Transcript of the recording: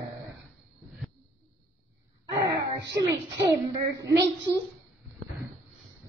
Arr, shimmy timbers, matey.